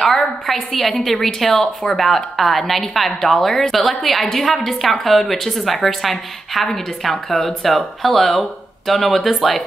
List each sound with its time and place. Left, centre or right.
0.0 s a woman's voice: centre
1.6 s speech: centre
2.0 s a woman's voice: centre